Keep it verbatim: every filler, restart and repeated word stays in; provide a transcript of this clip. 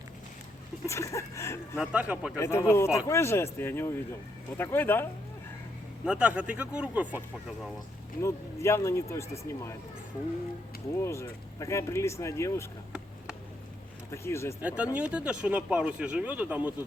Натаха показала Это был вот fuck. Такой жест, я не увидел. Вот такой, да? Натаха, ты какой рукой fuck показала? Ну, явно не то, что снимает. Фу, боже. Такая приличная девушка. А такие жесты показывает. Это не вот это, что на парусе живет, и там вот.